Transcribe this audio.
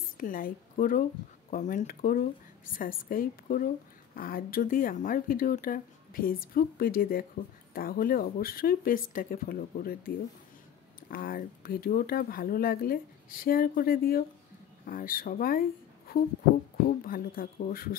Like করো, comment করো, subscribe করো। আর যদি আমার ভিডিওটা ফেসবুক পেজে দেখো তাহলে অবশ্যই পেজটাকে ফলো করে দিও। আর ভিডিওটা ভালো লাগলে শেয়ার করে দিও। আর সবাই খুব খুব খুব ভালো থাকো, সুস্থ।